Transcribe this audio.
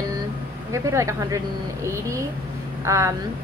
I paid like 180.